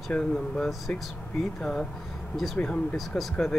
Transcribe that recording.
Lecture number 6B था, जिसमें हम डिस्कस कर रहे।